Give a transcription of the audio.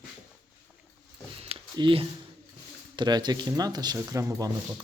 І третя кімната, ще окремо ванну покажу.